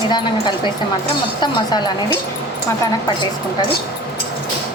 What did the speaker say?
నిదానంగా కలిపేస్తే మాత్రం మొత్తం మసాలా అనేది మఖానాకు పట్టేసుకుంటుంది.